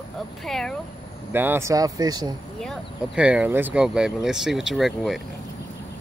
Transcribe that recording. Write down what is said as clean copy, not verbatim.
Apparel. Down South Fishing. Yep. Apparel. Let's go, baby. Let's see what you're working with.